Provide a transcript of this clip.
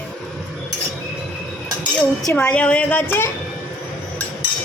এই উচ্ছে ভাজা হয়ে গেছে।